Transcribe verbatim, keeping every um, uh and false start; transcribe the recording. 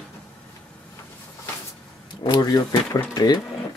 और your paper tray.